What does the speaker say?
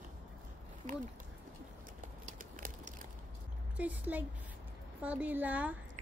Good. Tastes like vanilla.